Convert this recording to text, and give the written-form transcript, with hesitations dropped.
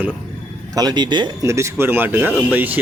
கழட்டிட்டு இந்த disk pad மாட்டுங்க, ரொம்ப ஈஸியாக.